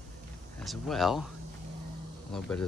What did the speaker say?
As well. A little bit of